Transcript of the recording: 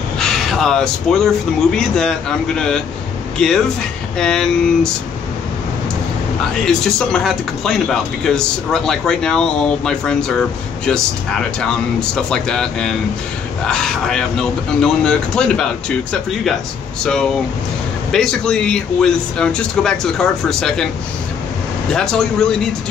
Spoiler for the movie that I'm gonna give, and it's just something I had to complain about because like right now all of my friends are just out of town and stuff like that, and I have no one to complain about it to except for you guys. So basically, with just to go back to the card for a second, that's all you really need to do.